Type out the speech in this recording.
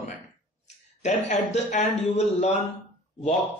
Then at the end you will learn work.